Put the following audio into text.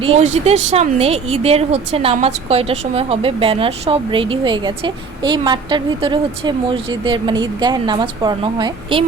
মসজিদের সামনে ঈদের হচ্ছে নামাজ কয়টার সময় হবে ব্যানার সব রেডি হয়ে গেছে। এই মাঠটার ভিতরে হচ্ছে মসজিদের মানে ঈদগাহের নামাজ পড়ানো হয়। এই।